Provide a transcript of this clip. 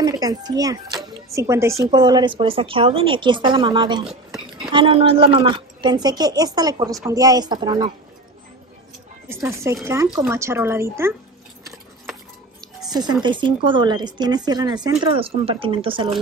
Mercancía, $55 por esa Calvin. Y aquí está la mamá, vean. Ah, no, no es la mamá. Pensé que esta le correspondía a esta, pero no. Está seca, como acharoladita. $65. Tiene cierre en el centro, dos compartimentos a los